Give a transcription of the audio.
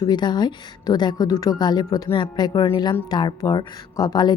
সুবিধা হয়। তো দেখো দুটো গালে প্রথমে অ্যাপ্লাই করে নিলাম, তারপর কপালে।